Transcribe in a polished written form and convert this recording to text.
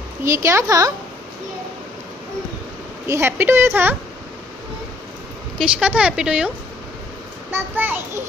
ये क्या था? ये happy to you था? किसका था happy to you? पापा।